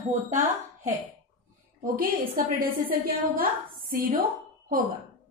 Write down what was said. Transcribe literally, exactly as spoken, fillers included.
होता है। ओके, इसका प्रेडेसेसर क्या होगा? जीरो होगा।